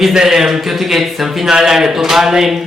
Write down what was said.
Vizelerim kötü geçsin, finallerde toparlayayım.